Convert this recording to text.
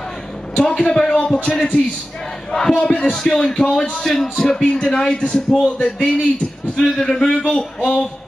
Talking about opportunities, what about the school and college students who have been denied the support that they need through the removal of